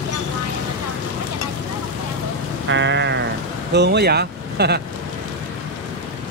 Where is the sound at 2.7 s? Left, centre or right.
Right.